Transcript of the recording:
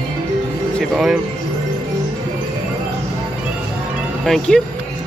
See volume. Thank you.